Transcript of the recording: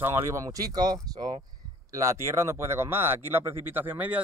Son olivos muy chicos, la tierra no puede con más. Aquí la precipitación media